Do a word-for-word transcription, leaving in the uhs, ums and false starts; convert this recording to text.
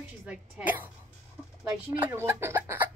She's like ten. Like, she needed a whooping.